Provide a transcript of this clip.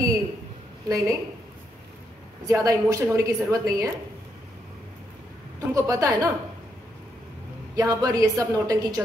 नहीं नहीं, ज्यादा इमोशनल होने की जरूरत नहीं है। तुमको पता है ना, यहाँ पर ये सब नौटंकी चल।